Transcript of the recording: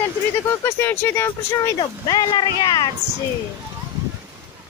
Altri video come questo, ci vediamo al prossimo video. Bella ragazzi!